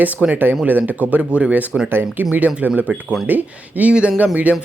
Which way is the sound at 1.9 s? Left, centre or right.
Right.